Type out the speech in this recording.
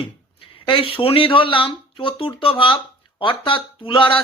এই শনি ধরলাম চতুর্থ ভাব, অর্থাৎ তুলা।